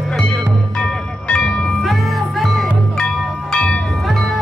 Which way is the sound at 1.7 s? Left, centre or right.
Centre.